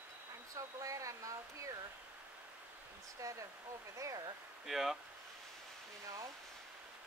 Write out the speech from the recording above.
I'm so glad I'm out here instead of over there. Yeah. You know?